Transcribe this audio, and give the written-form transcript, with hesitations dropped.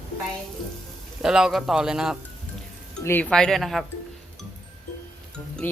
ไป แล้วเราก็ต่อเลยนะครับ หรี่ไฟด้วยนะครับ